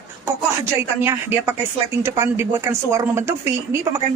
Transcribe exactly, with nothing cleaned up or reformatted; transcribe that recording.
Kokoh jahitannya, dia pakai sleting depan dibuatkan suar membentuk V. Ini pemakaian.